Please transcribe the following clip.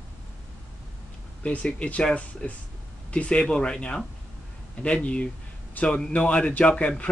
Basic HS is disabled right now, and then so no other job can